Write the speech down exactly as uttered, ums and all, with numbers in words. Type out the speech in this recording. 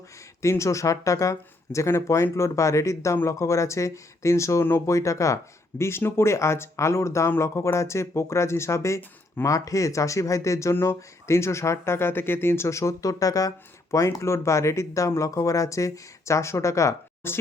তিনশো ষাট টাকা, যেখানে পয়েন্ট লোড বা রেডির দাম লক্ষ্য করা আছে তিনশো নব্বই টাকা। বিষ্ণুপুরে আজ আলুর দাম লক্ষ্য করা আছে পোখরাজ হিসাবে মাঠে চাষি ভাইদের জন্য তিনশো ষাট টাকা থেকে তিনশো সত্তর টাকা, পয়েন্ট লোড বা রেডির দাম লক্ষ্য করা আছে চারশো টাকা।